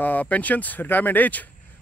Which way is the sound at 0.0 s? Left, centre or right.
Left.